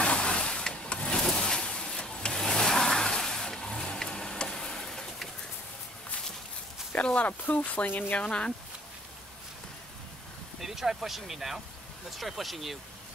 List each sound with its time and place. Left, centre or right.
0.0 s vehicle: centre
6.9 s a sound: left
7.2 s speech: left
8.2 s speech: left
10.6 s speech: centre